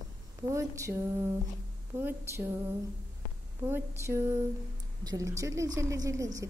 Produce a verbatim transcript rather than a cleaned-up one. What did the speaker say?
ପୁଚୁ ପୁଚୁ ପୁଚୁ, ଝୁଲି ଝୁଲି ଝୁଲି ଝୁଲି ଝୁଲି।